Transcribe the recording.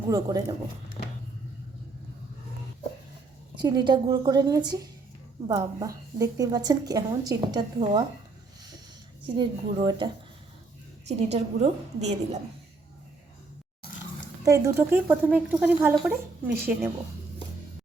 গুঁড়ো করে নেব। চিনিটা গুঁড়ো করে নিয়েছি। বাবা, দেখতেই পাচ্ছেন কেমন চিনিটা ধোয়া, চিনির গুঁড়ো, এটা চিনিটার গুঁড়ো দিয়ে দিলাম। তাই দুটোকেই প্রথমে একটুখানি ভালো করে মিশিয়ে নেব।